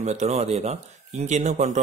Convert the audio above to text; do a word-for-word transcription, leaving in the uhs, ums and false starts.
மெத்தடும் அதே தான். இங்கே என்ன பண்ணுறோம்?